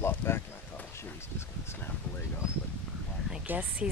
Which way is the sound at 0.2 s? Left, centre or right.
Left.